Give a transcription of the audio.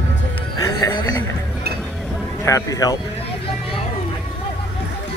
Happy help.